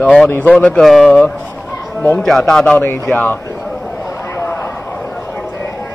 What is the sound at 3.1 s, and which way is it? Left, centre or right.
Speech, left.